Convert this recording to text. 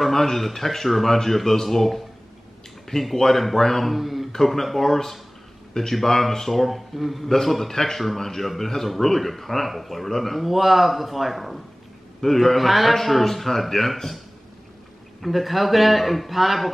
Reminds you, the texture reminds you of those little pink, white, and brown coconut bars that you buy in the store. That's what the texture reminds you of, but it has a really good pineapple flavor, doesn't it? Love the flavor. The texture is kind of dense. The coconut and pineapple